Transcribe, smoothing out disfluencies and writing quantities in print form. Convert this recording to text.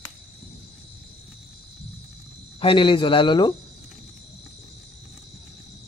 Finally জ্বলাই ল'লোঁ।